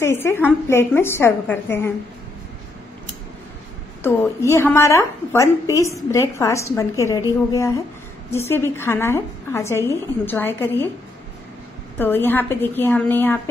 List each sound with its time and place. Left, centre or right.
0.0 s a woman's voice: centre
4.0 s a woman's voice: centre
12.0 s a woman's voice: centre